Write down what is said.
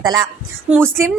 आला. मुस्लिम.